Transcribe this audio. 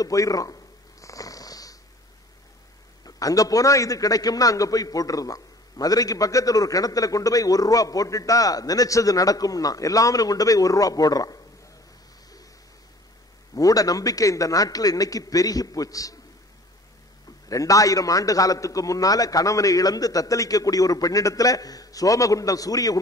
போயிடுறான். அங்க போனா இது கிடைக்கும்னா அங்க போய் போட்டுருந்தான். மதுரைக்கு பக்கத்துல ஒரு கிணத்துல கொண்டு போய் 1 ரூபா போட்டுட்டா நினைச்சது நடக்கும்னா எல்லாரும் கொண்டு போய் 1 ரூபா போடுறான். மூட நம்பிக்கை இந்த நாட்டில் இன்னைக்கு பெருகி போச்சு. 2000 ஆண்டு காலத்துக்கு முன்னால கணவனை இழந்து தத்தளிக்கக்கூடிய ஒரு பெண்ணிடத்துல சோமகுண்டம் சூரிய